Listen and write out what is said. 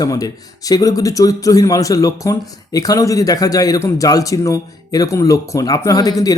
আমাদের, সেগুলো কিন্তু চরিত্রহীন মানুষের লক্ষণ। এখানেও যদি দেখা যায় এরকম জাল চিহ্ন, এরকম লক্ষণ আপনার হাতে কিন্তু।